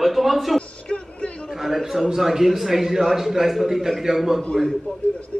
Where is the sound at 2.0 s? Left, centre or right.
Centre.